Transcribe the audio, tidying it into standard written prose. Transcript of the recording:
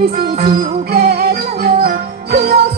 是树家。